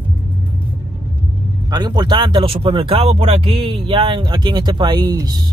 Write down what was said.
Algo importante, los supermercados por aquí, ya aquí en este país.